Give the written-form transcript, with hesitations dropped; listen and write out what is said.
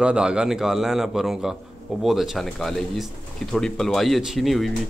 धागा निकालना है ना परों का, वो बहुत अच्छा निकालेगी। इसकी थोड़ी पलवाई अच्छी नहीं हुई भी।